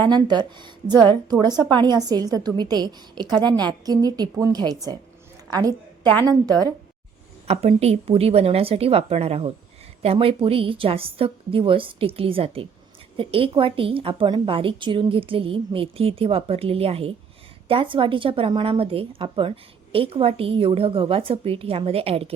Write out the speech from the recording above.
त्यानंतर जर थोडंसं पाणी असेल तर तुम्ही ते एखाद्या नॅपकिननी टिपून घ्यायचं आहे आणि त्यानंतर आपण ती पुरी बनवण्यासाठी वापरणार आहोत. त्यामुळे पुरी जास्त दिवस टिकली जाते. तर एक वाटी आपण बारीक चिरून घेतलेली मेथी इथे वापरलेली आहे. त्याच वाटीच्या प्रमाणामध्ये आपण एक वाटी एवढं गव्हाचं पीठ यामध्ये ॲड केलं.